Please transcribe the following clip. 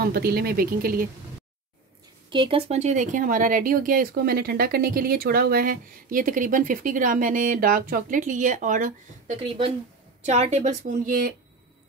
हम पतीले में बेकिंग के लिए। केक का स्पंज ये देखिए हमारा रेडी हो गया। इसको मैंने ठंडा करने के लिए छोड़ा हुआ है। ये तकरीबन 50 ग्राम मैंने डार्क चॉकलेट ली है और तकरीबन 4 टेबल स्पून ये।